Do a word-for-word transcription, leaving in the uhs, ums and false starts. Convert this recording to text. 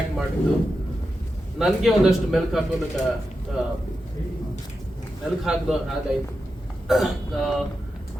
ಮಾಡಿದ್ದು ನನಗೆ ಒಂದಷ್ಟು ಮೆಲ್ಕ್ ಹಾಕೋದಕ್ಕೆ ಮೆಲ್ಕ್ ಹಾಕ್ದ ಹಾಗಾಯ್ತು. ಆ,